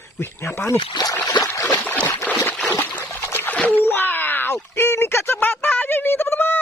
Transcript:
Wih, ini apa nih? Wow, ini kacamatanya ini teman-teman.